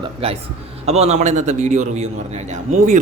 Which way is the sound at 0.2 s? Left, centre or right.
Right.